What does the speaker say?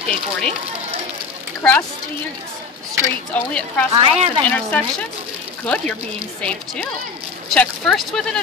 Skateboarding. Cross the streets only at crosswalks and intersections. Good, you're being safe too. Check first with an